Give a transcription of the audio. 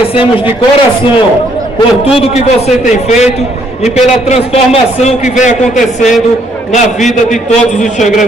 Agradecemos de coração por tudo que você tem feito e pela transformação que vem acontecendo na vida de todos os xangrandenses.